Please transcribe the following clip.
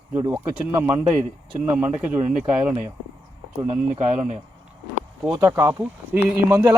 చూడు, ఒక్క చిన్న మండ, ఇది చిన్న మండకే చూడండి ఎన్ని కాయలు ఉన్నాయో. చూడండి ఎన్ని కాయలు ఉన్నాయో. పూత కాపు. ఈ మందు ఎలా?